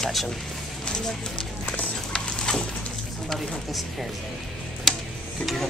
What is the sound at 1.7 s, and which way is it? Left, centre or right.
Horse, left.